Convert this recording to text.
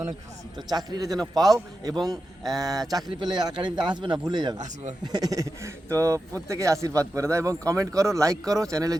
অনেক খুশি। তো চাকরিটা যেন পাও এবং চাকরি পেলে একাডেমিতে আসবে না ভুলে যাবে? আসবো। তো প্রত্যেকে আশীর্বাদ করে দাও এবং কমেন্ট করো, লাইক করো চ্যানেলে।